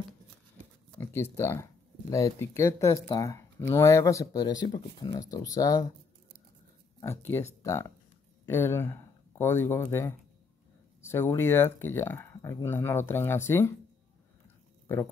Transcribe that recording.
Aquí está la etiqueta, está nueva, se podría decir, porque pues no está usada. Aquí está el código de seguridad, que ya algunas no lo traen así, pero